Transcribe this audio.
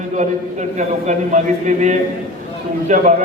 उमेदवारी तिकडच्या लोकांनी मागितलेली आहे. तुमच्या भागात.